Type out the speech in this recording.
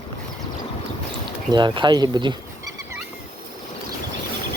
યાર ખાઈ છે બધું.